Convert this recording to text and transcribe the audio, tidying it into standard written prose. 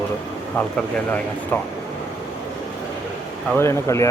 ആൾക്കാർക്ക് എന്നെ ഭയങ്കര ഇഷ്ടമാണ്. അവരെന്നെ.